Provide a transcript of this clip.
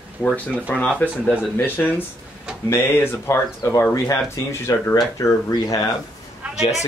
Works in the front office and does admissions. May is a part of our rehab team. She's our director of rehab. Jessica.